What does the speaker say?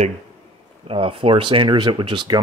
Big floor sanders, it would just gum.